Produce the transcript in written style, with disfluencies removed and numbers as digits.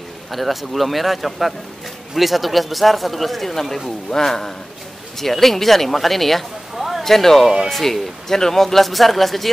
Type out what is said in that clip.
Ada rasa gula merah, coklat. Beli satu gelas besar, satu gelas kecil 6.000. Nah, siap. Ling bisa nih makan ini ya. Cendol, sip. Cendol mau gelas besar, gelas kecil?